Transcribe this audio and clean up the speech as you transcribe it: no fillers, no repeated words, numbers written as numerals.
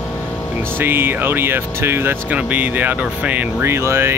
You can see ODF2, that's going to be the outdoor fan relay.